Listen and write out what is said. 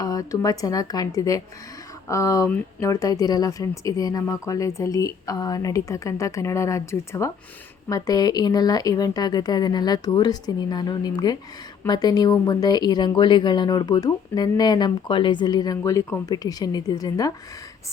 ತುಂಬ ಚೆನ್ನಾಗಿ ಕಾಣ್ತಿದೆ. ನೋಡ್ತಾ ಇದ್ದೀರಲ್ಲ ಫ್ರೆಂಡ್ಸ್, ಇದೇ ನಮ್ಮ ಕಾಲೇಜಲ್ಲಿ ನಡೀತಕ್ಕಂಥ ಕನ್ನಡ ರಾಜ್ಯೋತ್ಸವ. ಮತ್ತು ಏನೆಲ್ಲ ಇವೆಂಟ್ ಆಗುತ್ತೆ ಅದನ್ನೆಲ್ಲ ತೋರಿಸ್ತೀನಿ ನಾನು ನಿಮಗೆ. ಮತ್ತು ನೀವು ಮುಂದೆ ಈ ರಂಗೋಲಿಗಳನ್ನ ನೋಡ್ಬೋದು. ನಿನ್ನೆ ನಮ್ಮ ಕಾಲೇಜಲ್ಲಿ ರಂಗೋಲಿ ಕಾಂಪಿಟೇಷನ್ ಇದ್ದಿದ್ದರಿಂದ.